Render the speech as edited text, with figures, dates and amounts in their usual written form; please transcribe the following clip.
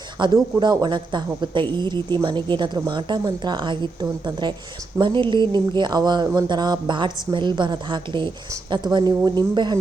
ಅದು ಕೂಡ ಒಣಗ್ತಾ ಹೋಗುತ್ತೆ. ಈ ರೀತಿ ಮನೆಗೇನಾದರೂ ಮಾಟ ಮಂತ್ರ ಆಗಿತ್ತು ಅಂತಂದರೆ ಮನೆಯಲ್ಲಿ ನಿಮಗೆ ಒಂಥರ ಬ್ಯಾಡ್ ಸ್ಮೆಲ್ ಬರೋದಾಗಲಿ, ಅಥವಾ ನೀವು ನಿಂಬೆಹಣ್ಣು.